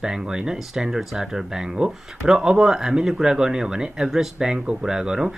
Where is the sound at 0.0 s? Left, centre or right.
Centre.